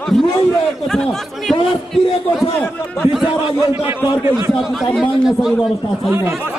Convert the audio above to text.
रोइरहेको छ, कर तिरेको छ, बिचरा एउटा करको हिसाब किताब माग्न सकेको अवस्था छैन।